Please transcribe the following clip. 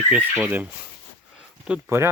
Сходимо. Тут порядок.